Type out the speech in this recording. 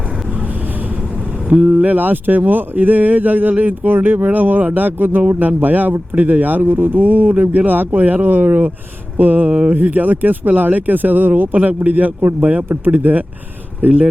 ಇಲ್ಲೇ last time ಇದೇ ಜಾಗದಲ್ಲಿ ನಿಂತ್ಕೊಂಡು ಮೇಡಮ್ ಅವ್ರು ಅಡ್ಡ ಹಾಕೋದು ನೋಡ್ಬಿಟ್ಟು ನಾನು ಭಯ ಆಗ್ಬಿಟ್ಬಿಟ್ಟಿದ್ದೆ. ಯಾರು ಗುರು ನಿಮಗೇನೋ ಹಾಕೋ, ಯಾರೋ ಈಗ ಯಾವುದೋ ಕೇಸ್ ಮೇಲೆ ಹಳೆ ಕೇಸ್ ಯಾವ್ದಾದ್ರು ಓಪನ್ ಆಗಿಬಿಟ್ಟಿದ್ಯಾ ಹಾಕ್ಕೊಂಡು ಭಯ ಪಟ್ಬಿಟ್ಟಿದ್ದೆ. ಇಲ್ಲೇ.